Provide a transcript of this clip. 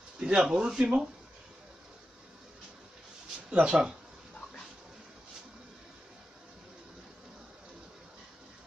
Y ya por último, la sal.